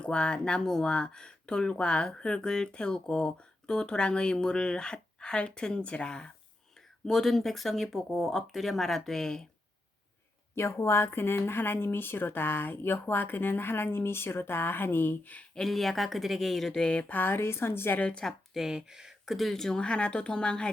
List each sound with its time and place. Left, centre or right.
0.0 s speech: centre
7.1 s speech: centre
10.5 s speech: left
15.5 s speech: centre
16.8 s speech: centre
17.1 s speech: left
17.9 s speech: left
18.5 s speech: centre
19.8 s speech: left